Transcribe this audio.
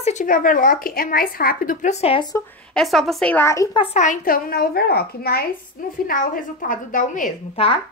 Se tiver overlock, é mais rápido o processo, é só você ir lá e passar, então, na overlock. Mas, no final, o resultado dá o mesmo, tá?